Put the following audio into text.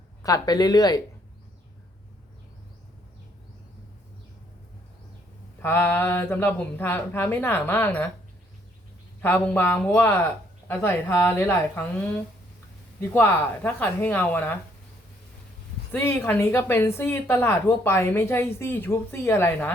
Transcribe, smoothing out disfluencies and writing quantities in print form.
ขัดไปเรื่อยๆ ทาสำหรับผมทาไม่หนามากนะ ทาบางๆเพราะว่าอาศัยทาหลายๆครั้ง ดีกว่าถ้าขัดให้เงาอะนะ ซี่คันนี้ก็เป็นซี่ตลาดทั่วไปไม่ใช่ซี่ชุบซี่อะไรนะ